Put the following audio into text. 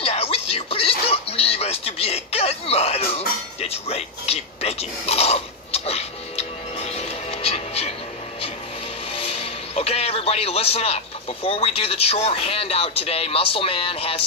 Out with you. Please don't leave us to be a cat model. That's right. Keep begging. Okay, everybody, listen up. Before we do the chore handout today, Muscle Man has